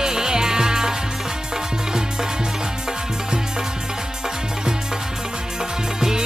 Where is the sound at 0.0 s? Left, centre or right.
Right.